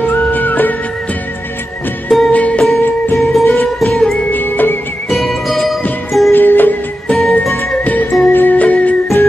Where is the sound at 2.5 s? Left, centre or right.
Centre.